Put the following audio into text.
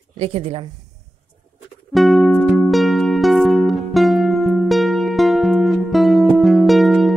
রেখে দিলাম।